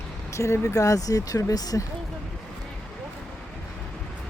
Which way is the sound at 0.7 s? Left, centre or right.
Left.